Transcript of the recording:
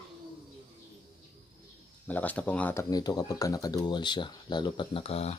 Malakas na pong hatak nito kapag ka nakadual siya, lalo pat naka